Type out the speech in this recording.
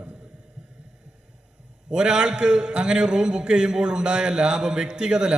ഒരാൾക്ക് അങ്ങനെ ഒരു റൂം ബുക്ക് ചെയ്യുമ്പോൾ ഉണ്ടായ ലാഭം, വ്യക്തിഗത.